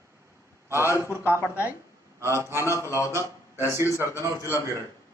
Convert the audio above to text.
रसूलपुर कहाँ पड़ता है? थाना फलौदा, तहसील सरदना और जिला मेरठ।